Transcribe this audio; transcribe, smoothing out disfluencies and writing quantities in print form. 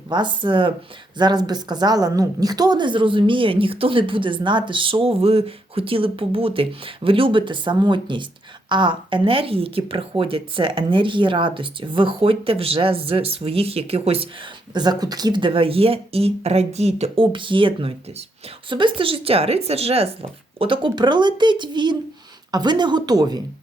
Вас зараз би сказала, ну, ніхто не зрозуміє, ніхто не буде знати, що ви хотіли побути. Ви любите самотність, а енергії, які приходять, це енергії радості. Виходьте вже з своїх якихось закутків, де ви є, і радійте, об'єднуйтесь. Особисте життя, рицар жезлов. Отако прилетить він, а ви не готові.